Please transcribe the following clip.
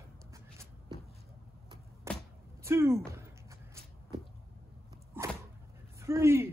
2, 3.